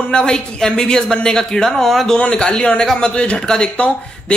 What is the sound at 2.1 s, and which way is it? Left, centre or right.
Speech, left.